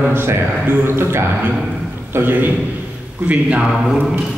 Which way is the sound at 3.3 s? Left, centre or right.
Right.